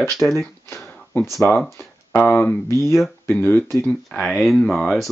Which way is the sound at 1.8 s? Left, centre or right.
Left.